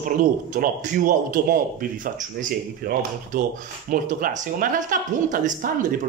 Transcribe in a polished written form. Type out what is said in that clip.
Prodotto, no? Più automobili, faccio un esempio, no? Molto, molto classico, ma in realtà punta ad espandere i